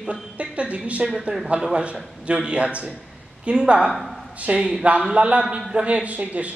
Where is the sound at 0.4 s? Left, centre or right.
Right.